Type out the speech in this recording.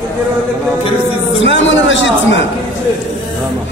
تمام ولا ماشي تمام؟